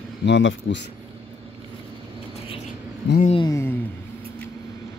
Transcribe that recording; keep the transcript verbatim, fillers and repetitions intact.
Ну а на вкус? М-м-м.